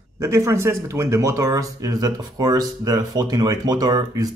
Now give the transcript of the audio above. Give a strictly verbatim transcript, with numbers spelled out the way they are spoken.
The differences between the motors is that of course the fourteen oh eight motor is